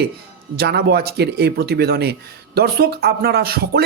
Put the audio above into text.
জানাবো আজকের এই প্রতিবেদনে। দর্শক, আপনারা সকলে।